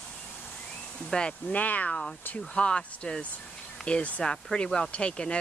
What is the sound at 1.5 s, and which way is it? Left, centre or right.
Speech, left.